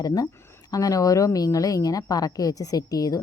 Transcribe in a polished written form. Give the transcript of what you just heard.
അങ്ങനെ ഓരോ മീനുകൾ ഇങ്ങനെ പറക്കി വെച്ച് സെറ്റ് ചെയ്തു.